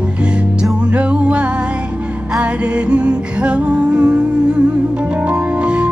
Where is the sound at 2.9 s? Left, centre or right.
Centre.